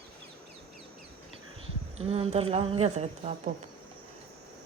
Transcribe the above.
नंतर लावून घेता येतो आपोआप.